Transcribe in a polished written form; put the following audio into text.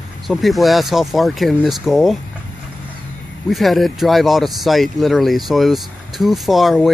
Some people ask, how far can this go? We've had it drive out of sight, literally, so it was too far away.